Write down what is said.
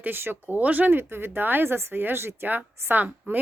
Що кожен відповідає за своє життя сам. Ми